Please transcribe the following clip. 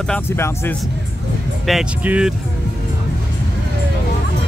Bouncy bounces. That's good.